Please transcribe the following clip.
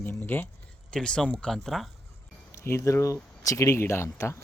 ನಿಮಗೆ ತಿಳಿಸೋ ಮುಖಾಂತರ. ಇದ್ರ ಚಿಕಿಡಿ ಗಿಡ ಅಂತ.